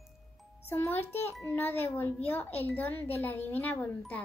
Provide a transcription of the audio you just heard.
Su muerte no devolvió el don de la divina voluntad.